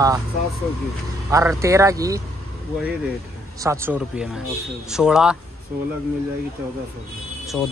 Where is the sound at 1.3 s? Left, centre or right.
Centre.